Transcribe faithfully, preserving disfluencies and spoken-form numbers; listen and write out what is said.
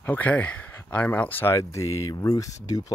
Okay, I'm outside the Ruth Duplex.